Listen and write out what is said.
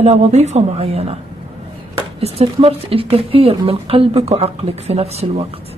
على وظيفة معينة، استثمرت الكثير من قلبك وعقلك في نفس الوقت.